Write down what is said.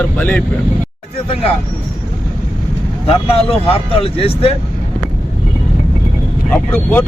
బలి అయిపోయాడు. ఖచ్చితంగా ధర్నాలు హార్తాలు చేస్తే అప్పుడు కోర్టు.